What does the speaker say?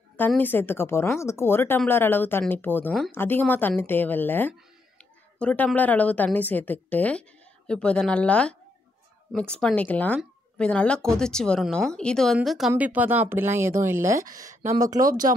தண்ணி சேர்த்துக்க போகிறோம். அதுக்கு ஒரு டம்ளர் அளவு தண்ணி போதும், அதிகமாக தண்ணி தேவையில்லை. ஒரு டம்ளர் அளவு தண்ணி சேர்த்துக்கிட்டு இப்போ இதை நல்லா மிக்ஸ் பண்ணிக்கலாம். இப்போ இது நல்லா கொதிச்சு வரணும். இது வந்து கம்பி பதம் அப்படிலாம் எதுவும் இல்லை. நம்ம குலோப் ஜாமுன்.